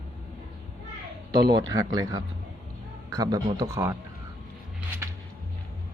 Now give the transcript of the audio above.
ตัวโหลดหักเลยครับ ขับแบบมอเตอร์คอร์ส